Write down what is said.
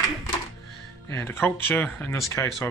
And a culture. In this case,